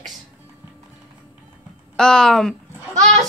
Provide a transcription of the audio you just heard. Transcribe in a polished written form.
Oh,